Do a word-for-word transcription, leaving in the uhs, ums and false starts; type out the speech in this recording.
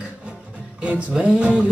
It's where you.